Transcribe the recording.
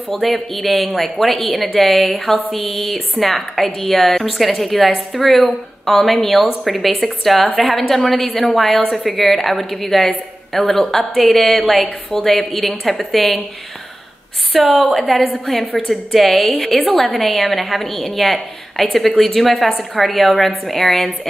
Full day of eating, like what I eat in a day, healthy snack ideas. I'm just gonna take you guys through all my meals, pretty basic stuff. I haven't done one of these in a while, so I figured I would give you guys a little updated, like full day of eating type of thing. So that is the plan for today. It is 11 a.m. and I haven't eaten yet. I typically do my fasted cardio, run some errands,